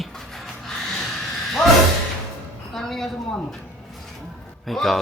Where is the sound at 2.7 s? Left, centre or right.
Centre.